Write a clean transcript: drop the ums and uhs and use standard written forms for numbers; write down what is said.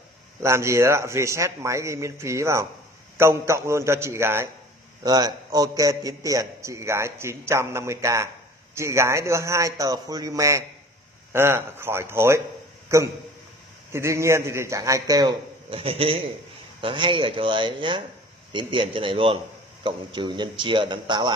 Làm gì đó, reset máy ghi miễn phí vào, công cộng luôn cho chị gái. Rồi, ok, tính tiền chị gái 950k. Chị gái đưa hai tờ Fullime khỏi thối cưng. Thì đương nhiên thì chẳng ai kêu. Nó hay ở chỗ đấy nhá. Tính tiền trên này luôn, cộng trừ nhân chia đánh tá lại.